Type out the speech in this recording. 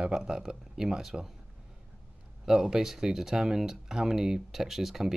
About that, but you might as well. That will basically determine how many textures can be.